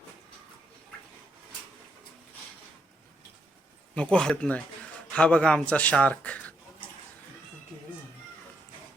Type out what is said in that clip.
नको, हात नाही. हा बघा आमचा शार्क.